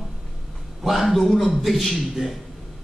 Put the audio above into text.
Quando uno decide.